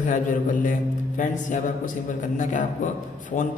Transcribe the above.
Subscribe जरूर कर लें। फ्रेंड्स, यहाँ पर आपको सिंपल करना कि आपको फ़ोन।